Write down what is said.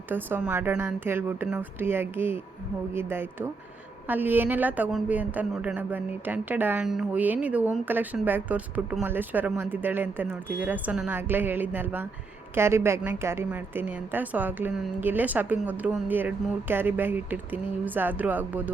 So ಮಾಡೋಣ ಅಂತ ಹೇಳ್ಬಿಟ್ಟು ನಾವು ಫ್ರೀಯಾಗಿ ಹೋಗಿದ್ದಾಯಿತು. ಅಲ್ಲಿ ಏನೆಲ್ಲ ತೊಗೊಂಡ್ವಿ ಅಂತ ನೋಡೋಣ ಬನ್ನಿ. ಟಂಟಡಾನ್, ಏನಿದು home collection bag ತೋರಿಸ್ಬಿಟ್ಟು ಮಲ್ಲೇಶ್ವರಂ ಅಂತಿದ್ದಾಳೆ ಅಂತ ನೋಡ್ತಿದ್ದೀರಾ. ಸೊ ನಾನು ಆಗಲೇ ಹೇಳಿದ್ನಲ್ವಾ, ಕ್ಯಾರಿ ಬ್ಯಾಗ್ನ ಕ್ಯಾರಿ ಮಾಡ್ತೀನಿ ಅಂತ. ಸೊ ಆಗಲೇ ನನಗೆ ಎಲ್ಲೇ ಶಾಪಿಂಗ್ ಹೋದರೂ ಒಂದು 2-3 ಕ್ಯಾರಿ ಬ್ಯಾಗ್ ಇಟ್ಟಿರ್ತೀನಿ, ಯೂಸ್ ಆದರೂ ಆಗ್ಬೋದು.